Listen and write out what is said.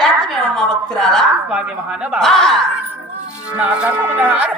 మేమమ్మా భక్తురాలా? స్వామి మహానుభావ, నా కర్మమున.